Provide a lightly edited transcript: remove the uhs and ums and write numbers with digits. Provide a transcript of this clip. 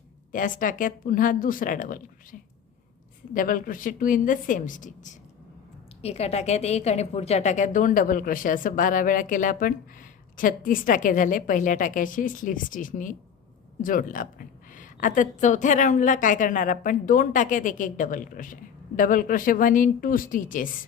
त्याच टाक्यात पुन्हा दुसरा double crochet, double crochet two in the same stitch. एका टाक्यात एक आणि पुढच्या टाक्यात दोन डबल क्रोशे, असं 12 वेळा केलं आपण. 36 टाके झाले. पहिल्या टाक्याशी स्लिप स्टिचनी जोडला आपण. आता चौथ्या राऊंडला काय करणार आपण? दोन टाक्यात एक एक double crochet, double crochet one in two stitches.